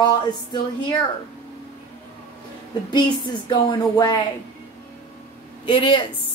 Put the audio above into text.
Is still here. The beast is going away. It is.